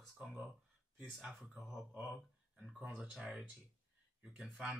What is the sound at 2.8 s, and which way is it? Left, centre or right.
Speech, centre.